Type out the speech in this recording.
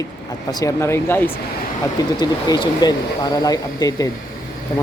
At pa-share na rin guys. At pindutin notification bell para lagi updated.